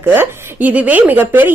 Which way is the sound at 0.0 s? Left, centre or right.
Right.